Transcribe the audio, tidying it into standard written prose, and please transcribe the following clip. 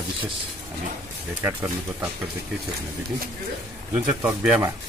विशेष हामी भेटघाट गर्नुको तात्पर्य के थियो भनेदेखि जुन चाहिँ तकबियामा।